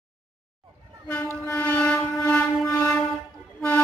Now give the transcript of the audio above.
(no speech)